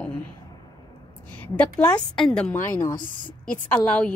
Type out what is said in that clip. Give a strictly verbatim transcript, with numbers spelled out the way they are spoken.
The plus and the minus, it's allow you.